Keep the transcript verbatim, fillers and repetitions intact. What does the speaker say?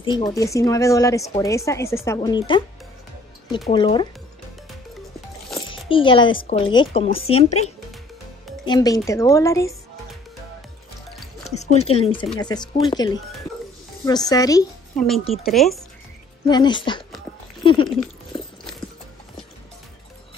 Digo, diecinueve dólares por esa. Esa está bonita. El color. Y ya la descolgué como siempre. En veinte dólares. Escúlquenle, mis amigas, escúlquenle. Rossetti en veintitrés. Vean esta.